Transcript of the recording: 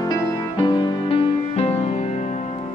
(no speech)